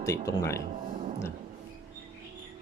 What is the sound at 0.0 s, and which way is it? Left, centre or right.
Speech, centre.